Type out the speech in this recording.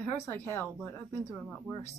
It hurts like hell, but I've been through a lot worse.